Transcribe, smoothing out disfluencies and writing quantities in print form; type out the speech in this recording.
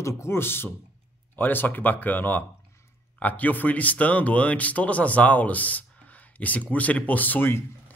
Do curso, olha só que bacana, ó. Aqui eu fui listando antes todas as aulas. Esse curso ele possui